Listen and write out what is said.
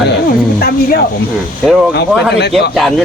ตำอีกแล้ว ครับผม เดี๋ยว เอา เพราะให้เก็บจานอยู่